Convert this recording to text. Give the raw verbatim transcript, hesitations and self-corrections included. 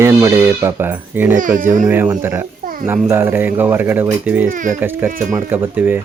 ಏನು ಮಾಡಿ ಪಾಪ, ಹೆಣ್ಮಕ್ಳ ಜೀವನವೇ ಒಂಥರ. ನಮ್ದಾದರೆ ಹೆಂಗೋ ಹೊರಗಡೆ ಹೋಯ್ತೀವಿ, ಎಷ್ಟು ಬೇಕಷ್ಟು ಖರ್ಚು ಮಾಡ್ಕೊ ಬರ್ತೀವಿ.